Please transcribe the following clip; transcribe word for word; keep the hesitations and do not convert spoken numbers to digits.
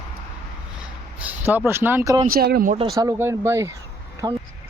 તો આપણે સ્નાન કરવાનું છે. આગળ મોટર ચાલુ કરીને ભાઈ ઠંડ.